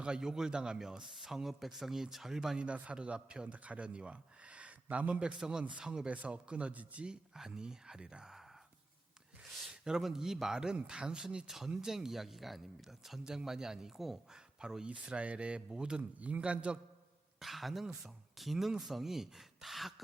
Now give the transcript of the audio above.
욕을 당하며 성읍 백성이 절반이나 사로잡혀 가려니와 남은 백성은 성읍에서 끊어지지 아니하리라. 여러분, 이 말은 단순히 전쟁 이야기가 아닙니다. 전쟁만이 아니고 바로 이스라엘의 모든 인간적 가능성, 기능성이 다